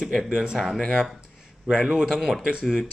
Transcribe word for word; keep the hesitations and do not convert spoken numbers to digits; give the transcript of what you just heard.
สิบเอ็ด เดือน สาม นะครับ value ทั้งหมดก็คือ